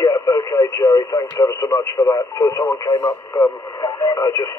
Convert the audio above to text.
Yeah, okay, Jerry, thanks ever so much for that. So someone came up just